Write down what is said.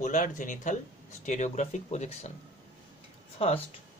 Polar zenithal stereographic projection. First,